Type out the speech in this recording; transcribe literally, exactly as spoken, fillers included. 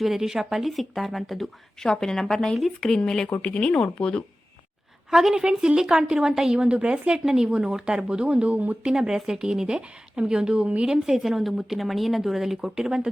Jewellery ಶಾಪಲ್ಲಿ ಸಿಗ್ತಾ ಇರುವಂಥದ್ದು. ಶಾಪಿನ ನಂಬರ್ನ ಇಲ್ಲಿ ಸ್ಕ್ರೀನ್ ಮೇಲೆ ಕೊಟ್ಟಿದ್ದೀನಿ, ನೋಡ್ಬೋದು. ಹಾಗೆಯೇ ಫ್ರೆಂಡ್ಸ್, ಇಲ್ಲಿ ಕಾಣ್ತಿರುವಂಥ ಈ ಒಂದು ಬ್ರೇಸ್ಲೆಟ್ನ ನೀವು ನೋಡ್ತಾ ಇರ್ಬೋದು. ಒಂದು ಮುತ್ತಿನ ಬ್ರೇಸ್ಲೆಟ್ ಏನಿದೆ, ನಮಗೆ ಒಂದು ಮೀಡಿಯಂ ಸೈಜಿನ ಒಂದು ಮುತ್ತಿನ ಮಣಿಯನ್ನು ದೂರದಲ್ಲಿ ಕೊಟ್ಟಿರುವಂಥದ್ದು.